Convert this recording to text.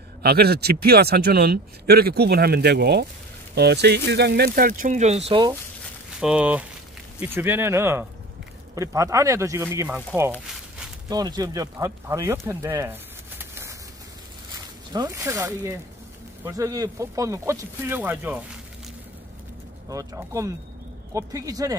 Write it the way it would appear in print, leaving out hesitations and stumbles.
그래서 지피와 산초는 이렇게 구분하면 되고, 저희 일광 멘탈 충전소 이 주변에는 우리 밭 안에도 지금 이게 많고, 또는 지금 저 바로 옆인데 전체가 이게 벌써 이게 보면 꽃이 피려고 하죠. 조금 꽃 피기 전에.